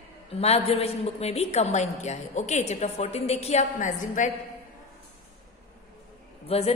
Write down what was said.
My observation book में भी combine किया है। ओके, चैप्टर 14 देखिए आप, मेजरिंग वेट, वजन।